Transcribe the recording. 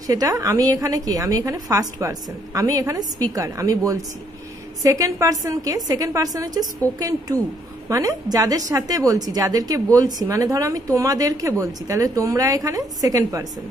সেটা আমি এখানে কি, আমি এখানে ফার্স্ট পার্সন, আমি এখানে স্পিকার, আমি বলছি। সেকেন্ড পার্সনকে, সেকেন্ড পার্সন হচ্ছে স্পোকেন টু, মানে যাদের সাথে বলছি, যাদেরকে বলছি, মানে ধরো আমি তোমাদেরকে বলছি, তাহলে তোমরা এখানে সেকেন্ড পার্সন।